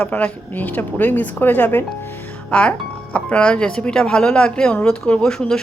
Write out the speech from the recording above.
আপনারা জিনিসটা পুরোই মিস করে যাবেন। আর আপনারা রেসিপিটা ভালো লাগলে অনুরোধ করব সুন্দর।